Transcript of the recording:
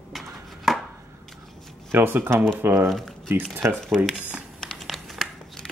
They also come with these test plates.